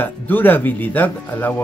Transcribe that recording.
Durabilidad al agua.